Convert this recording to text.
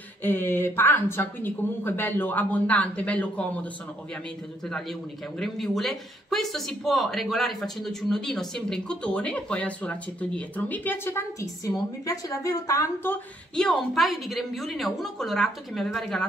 Pancia, quindi comunque bello abbondante, bello comodo, sono ovviamente tutte taglie uniche, è un grembiule. Questo si può regolare facendoci un nodino sempre in cotone e poi al suo laccetto dietro. Mi piace tantissimo, mi piace davvero tanto. Io ho un paio di grembiuli, ne ho uno colorato che mi aveva regalato